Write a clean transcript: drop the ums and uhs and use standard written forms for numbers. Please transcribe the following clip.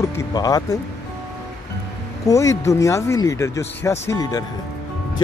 की बात कोई दुनियावी लीडर जो सियासी लीडर हैं।